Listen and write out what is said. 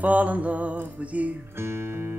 Fall in love with you.